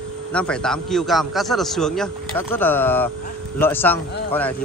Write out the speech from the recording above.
5,8 kg, cắt rất là sướng nhá, cắt rất là lợi xăng. Con này thì.